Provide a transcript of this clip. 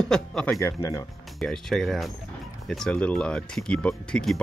Off I go. No, no. Guys, check it out. It's a little tiki bar.